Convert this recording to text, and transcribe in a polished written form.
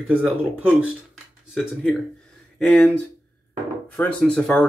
Because that little post sits in here. And for instance, if I were